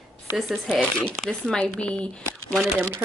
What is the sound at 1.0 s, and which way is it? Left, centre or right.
Speech, centre.